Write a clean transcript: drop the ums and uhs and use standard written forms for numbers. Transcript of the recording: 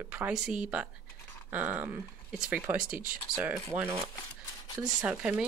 Pricey, but it's free postage, so why not? So this is how it came.